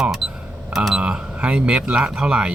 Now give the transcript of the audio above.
ให้เม็ดละเท่าไหร่